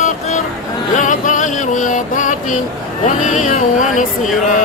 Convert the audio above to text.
آخر، يا ظاهر يا باطن، وليا ونصيرا.